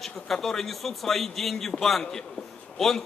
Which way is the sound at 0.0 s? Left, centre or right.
Centre.